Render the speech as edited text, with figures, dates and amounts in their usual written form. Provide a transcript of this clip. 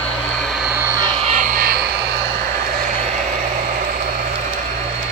(no speech)